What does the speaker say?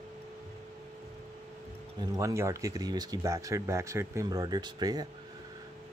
इन 1 yard के करीब इसकी बैक साइड पे एम्ब्रॉयडर्ड स्प्रे है।